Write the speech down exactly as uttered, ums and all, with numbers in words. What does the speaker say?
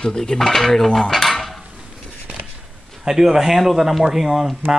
so they can be carried along. I do have a handle that I'm working on.